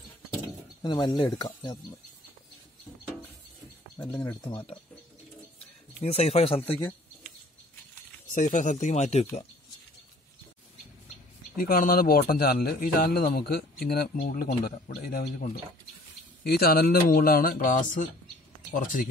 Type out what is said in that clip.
ഇങ്ങനെ മെല്ലെ എടുക്കാം, ഇതിനകത്തുനിന്ന് മെല്ലെ ഇങ്ങനെ എടുത്ത് മാറ്റാം. ഈ സേഫായ സ്ഥലത്തേക്ക് മാറ്റി വെക്കുക. ഈ കാണുന്നതാണ് ബോട്ടം ചാനൽ. ഈ ചാനൽ നമുക്ക് ഇങ്ങനെ മുകളിൽ കൊണ്ടുവരാം, ഇവിടെ ഈ ലെവലിൽ കൊണ്ടുവരാം. ഈ ചാനലിന്റെ മുകളിലാണ് ഗ്ലാസ് ഉറച്ചിരിക്കുന്നത്.